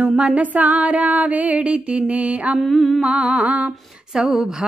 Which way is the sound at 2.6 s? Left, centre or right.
Centre.